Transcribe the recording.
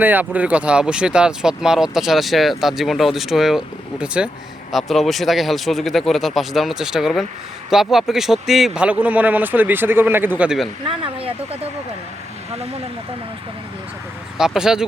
এই আপুরের কথা, অবশ্যই তার সৎমার অত্যাচারে সে তার জীবনটা অদৃষ্ট হয়ে উঠেছে। আপনারা অবশ্যই তাকে হেল্প সহযোগিতা করে তার পাশে দাঁড়ানোর চেষ্টা করবেন। তো আপু, আপনি কি সত্যি ভালো কোনো মনের মানুষ পেলে বিয়ে শাদী করবেন নাকি ধোকা দিবেন? না না ভাইয়া, ধোকা দেবো কেন? ভালো মনের মতো মানুষ পাবেন বিয়ে সাথে বসে। তো আপনার সাথে।